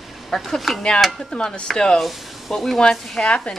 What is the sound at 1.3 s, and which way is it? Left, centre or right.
Speech, left.